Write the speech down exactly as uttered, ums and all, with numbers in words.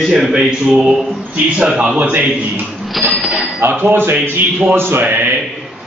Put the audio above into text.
线飞出，基测考过这一题。好，脱水机脱水。